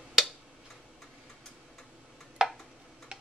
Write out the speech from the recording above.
(no speech)